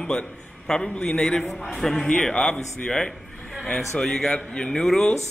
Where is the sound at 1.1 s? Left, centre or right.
Left.